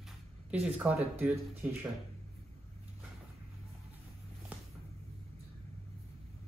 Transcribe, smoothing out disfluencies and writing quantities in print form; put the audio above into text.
This is called a Dude t-shirt.